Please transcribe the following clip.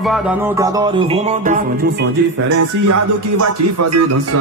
Não que agora eu vou mandar um som diferenciado que vai te fazer dançar.